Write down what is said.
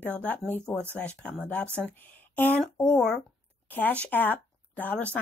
paypal.me/pameladobson, and or Cash App,